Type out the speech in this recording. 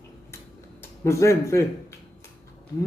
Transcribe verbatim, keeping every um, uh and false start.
Mesti, mesti.